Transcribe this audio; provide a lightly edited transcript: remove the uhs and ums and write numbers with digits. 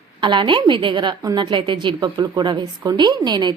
అలానే మీ దగ్గర ఉన్నట్లయితే జీడిపప్పులు కూడా వేసుకోండి. నేనైతే